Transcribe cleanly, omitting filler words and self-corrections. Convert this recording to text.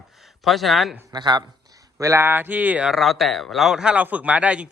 เพราะฉะนั้นนะครับ เวลาที่เราแตะเราถ้าเราฝึกมาได้จ